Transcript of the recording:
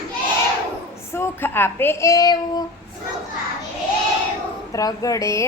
સુખ આપે એવું. ત્રગડે.